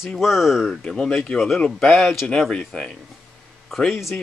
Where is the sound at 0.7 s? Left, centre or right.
Centre.